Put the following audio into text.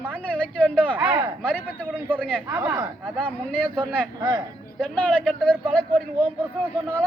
மாங்கல்யம் நிலைக்க வேண்டும், மறிப்பச்சு கொடுன்னு சொல்றீங்க. அதான் முன்னே சொன்னேன், பெண்ணால கெட்டவர் பல கோடி ஓம் புருஷன் சொன்னாலும்.